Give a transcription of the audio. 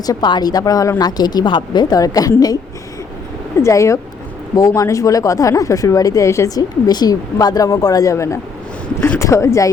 হচ্ছে পারি। তারপরে ভাবলাম না, কে কী ভাববে, দরকার নেই। যাই হোক, বউ মানুষ বলে কথা না, শ্বশুরবাড়িতে এসেছি, বেশি বাদরামো করা যাবে না। তো যাই।